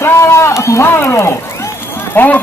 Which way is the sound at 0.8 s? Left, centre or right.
Left.